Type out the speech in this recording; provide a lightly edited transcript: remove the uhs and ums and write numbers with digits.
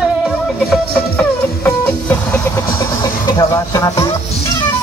Relaxa na.